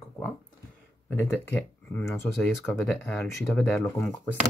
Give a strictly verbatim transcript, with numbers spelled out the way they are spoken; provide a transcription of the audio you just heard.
Ecco qua. Vedete che non so se riesco a vedere, eh, riuscite a vederlo, comunque questa.